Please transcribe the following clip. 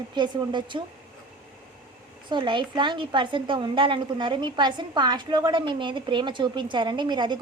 చేసి ఉండొచ్చు. So life long ఈ పర్సన్తో ఉండాలనుకున్నారు. మీ పర్సన్ పాస్ట్లో కూడా మీ మీద ప్రేమ చూపించారండి. మీరు అది.